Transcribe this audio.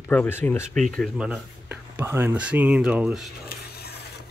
Probably seen the speakers, but not behind the scenes, all this stuff.